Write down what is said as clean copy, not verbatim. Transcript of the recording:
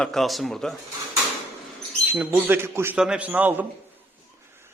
Kalsın burada. Şimdi buradaki kuşların hepsini aldım.